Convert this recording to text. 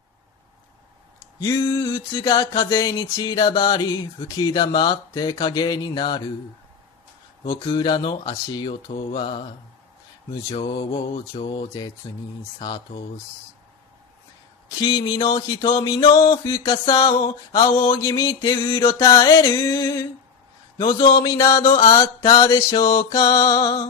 憂鬱が風に散らばり、吹き溜まって影になる。僕らの足音は無情を饒舌に諭す。君の瞳の深さを仰ぎ見てうろたえる。望みなどあったでしょうか。